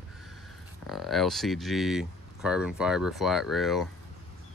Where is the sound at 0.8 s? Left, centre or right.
Centre.